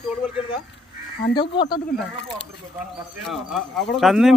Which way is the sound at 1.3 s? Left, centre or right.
Centre.